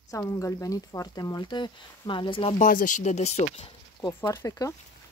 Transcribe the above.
S-au îngălbenit foarte multe, mai ales la bază și de desubt. Cu o foarfecă.